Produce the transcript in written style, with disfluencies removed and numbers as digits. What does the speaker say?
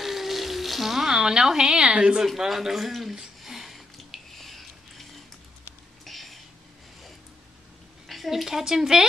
Oh, no hands. Hey, look, Ma, no hands. You catching fish?